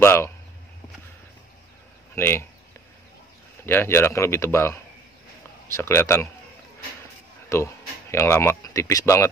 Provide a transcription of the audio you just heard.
Tebal. Nih ya, jaraknya lebih tebal, bisa kelihatan tuh. Yang lama tipis banget.